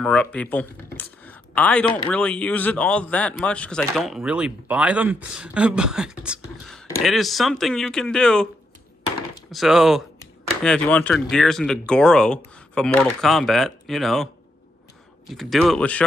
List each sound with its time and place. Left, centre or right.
0.0 s speech: centre
9.5 s speech: centre